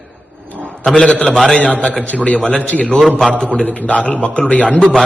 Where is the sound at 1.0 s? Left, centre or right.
Left.